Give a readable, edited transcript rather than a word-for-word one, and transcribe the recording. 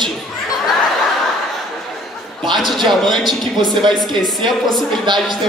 Bate diamante que você vai esquecer a possibilidade de ter.